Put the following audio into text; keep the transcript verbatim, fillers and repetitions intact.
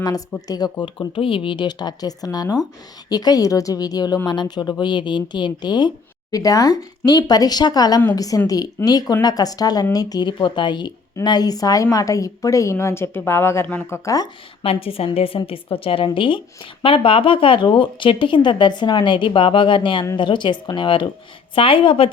మనస్ఫూర్తిగా కోరుకుంటూ ఈ వీడియో స్టార్ట్ చేస్తున్నాను. ఇక ఈరోజు వీడియోలో మనం చూడబోయేది ఏంటి అంటే, బిడ్డ, నీ పరీక్షాకాలం ముగిసింది, నీకున్న కష్టాలన్నీ తీరిపోతాయి, నా ఈ సాయి మాట ఇప్పుడే ఇను అని చెప్పి బాబాగారు మనకు ఒక మంచి సందేశం తీసుకొచ్చారండి. మన బాబాగారు చెట్టు కింద దర్శనం అనేది బాబాగారిని అందరూ చేసుకునేవారు. సాయిబాబా.